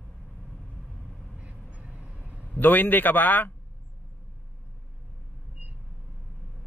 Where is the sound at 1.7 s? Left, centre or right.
Right.